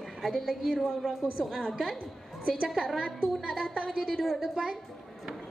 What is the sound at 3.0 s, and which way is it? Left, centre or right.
Speech, right.